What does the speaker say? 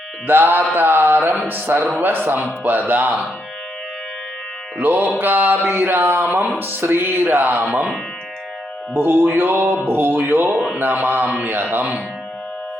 தாதாரம் சர்வ சம்பதாம் லோகாபிராமம் ஸ்ரீராமம் பூயோ பூயோ நமாம்யகம்.